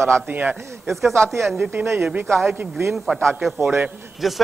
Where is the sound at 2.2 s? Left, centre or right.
Centre.